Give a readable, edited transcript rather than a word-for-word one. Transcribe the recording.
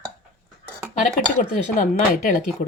അരപ്പിട്ട് കൊടുത്ത ശേഷം നന്നായിട്ട് ഇളക്കി കൊടുക്കുക.